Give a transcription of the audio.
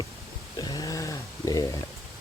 นี่